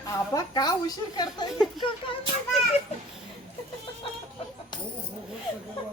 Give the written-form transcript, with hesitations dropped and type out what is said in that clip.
आबा का उशीर करताय इतकं काय माहिती?